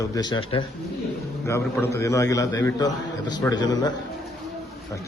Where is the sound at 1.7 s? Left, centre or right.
Centre.